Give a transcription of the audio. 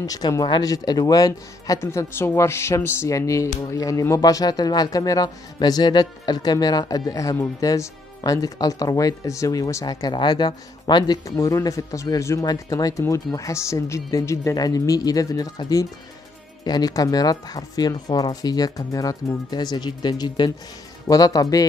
كمعالجة ألوان، حتى مثلا تصور الشمس يعني مباشرة مع الكاميرا، ما زالت الكاميرا أدائها ممتاز. وعندك ultra wide، الزاوية واسعة كالعادة، وعندك مرونة في التصوير zoom، وعندك night mode محسن جدا جدا عن Mi 11 القديم. يعني كاميرات حرفيا خرافية، كاميرات ممتازة جدا جدا، وهذا طبيعي.